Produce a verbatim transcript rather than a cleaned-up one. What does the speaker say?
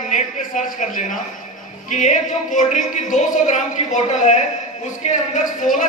Net पे search कर लेना कि एक जो कोल्ड ड्रिंक की दो सौ ग्राम की बोतल है उसके अंदर सोलह।